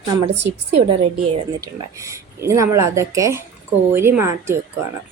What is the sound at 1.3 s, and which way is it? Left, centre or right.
Speech, centre.